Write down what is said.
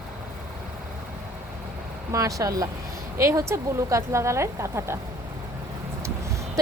মাশাআল্লাহ। এই হচ্ছে ব্লু কাতলা কালারের কাঁথাটা। তো।